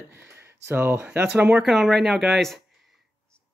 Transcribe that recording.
So that's what I'm working on right now, guys.